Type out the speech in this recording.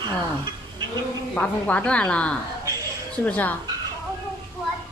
啊，刮风刮断了，是不是啊？